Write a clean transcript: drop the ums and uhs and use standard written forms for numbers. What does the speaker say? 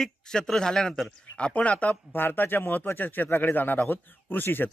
क्षेत्र झाल्यानंतर आपण आता भारताच्या महत्त्वाच्या क्षेत्राकडे जाणार आहोत, कृषी क्षेत्र.